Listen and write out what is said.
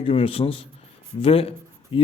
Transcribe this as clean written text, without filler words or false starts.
Gömüyorsunuz ve